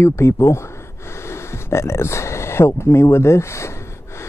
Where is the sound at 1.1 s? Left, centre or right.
Left.